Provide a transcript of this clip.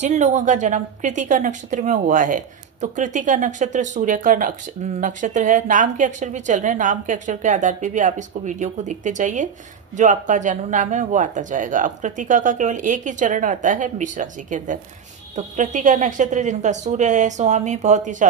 जिन लोगों का जन्म कृतिका नक्षत्र में हुआ है, तो कृतिका नक्षत्र सूर्य का नक्षत्र है। नाम के अक्षर भी चल रहे हैं, नाम के अक्षर के आधार पर भी आप इसको वीडियो को देखते जाइए, जो आपका जन्म नाम है वो आता जाएगा। अब कृतिका का केवल एक ही चरण आता है मेष राशि के अंदर। तो कृतिका नक्षत्र जिनका सूर्य है स्वामी, बहुत ही।